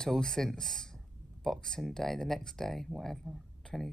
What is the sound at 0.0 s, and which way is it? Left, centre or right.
Speech, centre.